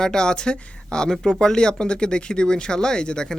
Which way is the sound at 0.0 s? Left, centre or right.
Centre.